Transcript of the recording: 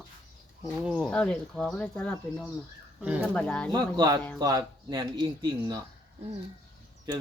โอ้ เราเล่นของแล้วจะเราเป็นนมอะธรรมดานี่ เมื่อกอดกอดแน่นอิงติ่งเนาะ อืม จน